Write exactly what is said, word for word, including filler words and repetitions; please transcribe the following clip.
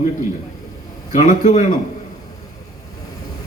പറഞ്ഞിട്ടില്ല. കണക്ക് വേണം.